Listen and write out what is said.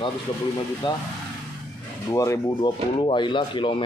125 juta 2020 Ayla,